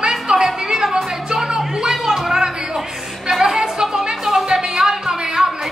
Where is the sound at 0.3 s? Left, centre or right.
Centre.